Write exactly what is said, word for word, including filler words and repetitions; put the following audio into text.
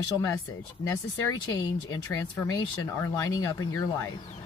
Special message. Necessary change and transformation are lining up in your life.